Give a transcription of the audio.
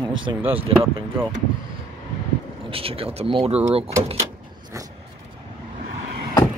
This thing does get up and go. Let's check out the motor real quick.